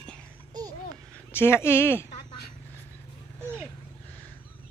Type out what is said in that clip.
Chị y.